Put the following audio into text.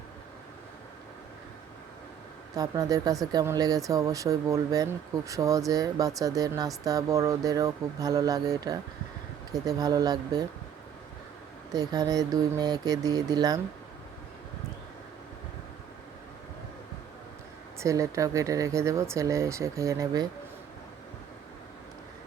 তো আপনাদের কাছে কেমন লেগেছে অবশ্যই বলবেন। খুব সহজে বাচ্চাদের নাস্তা, বড়দেরও খুব ভালো লাগে, এটা খেতে ভালো লাগবে। তো এখানে দুই মেয়েকে দিয়ে দিলাম, ছেলেটাও কেটে রেখে দেবো, ছেলে এসে খেয়ে নেবে।